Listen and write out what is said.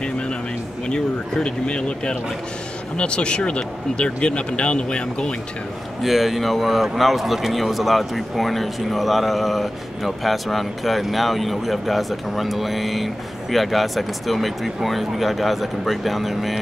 Came in, I mean, when you were recruited, you may have looked at it like, I'm not so sure that they're getting up and down the way I'm going to. Yeah, when I was looking, it was a lot of three-pointers, a lot of, pass around and cut. And now, we have guys that can run the lane. We got guys that can still make three-pointers. We got guys that can break down their man.